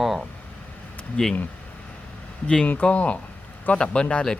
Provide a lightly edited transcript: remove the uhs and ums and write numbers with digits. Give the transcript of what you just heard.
ยิงก็ double ได้เลย